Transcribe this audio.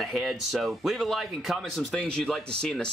Head. So leave a like and comment some things you'd like to see in the